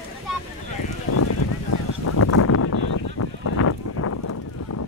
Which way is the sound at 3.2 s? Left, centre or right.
Left.